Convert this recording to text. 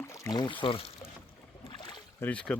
Мусор. Річка.